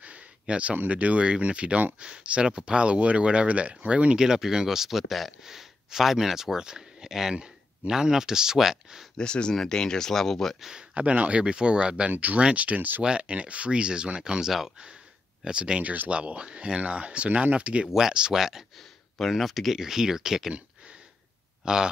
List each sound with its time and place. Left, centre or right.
0.0 s a sound: right
0.8 s speech: right; by 9.0 s centre
9.1 s speech: left; by 10.6 s centre
10.6 s speech: centre
11.0 s speech: right
14.4 s speech: centre
15.4 s speech: right
15.8 s speech: right
16.1 s speech: right
18.3 s speech: centre
18.8 s a sound: centre
19.3 s speech: centre
19.8 s speech: centre
21.6 s a man's voice: centre